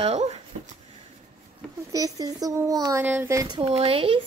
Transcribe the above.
This is one of the toys.